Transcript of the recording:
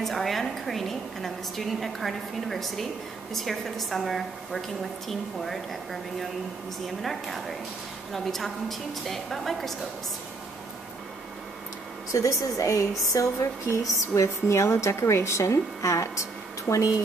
Is Arianna Carini, and I'm a student at Cardiff University who's here for the summer working with Team Hoard at Birmingham Museum and Art Gallery. And I'll be talking to you today about microscopes. So this is a silver piece with niello decoration at 20